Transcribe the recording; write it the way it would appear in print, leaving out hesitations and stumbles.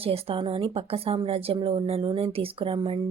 చేస్తాను అని పక్క సామ్రాజ్యంలో ఉన్న నూనెని తీసుకురమ్మని.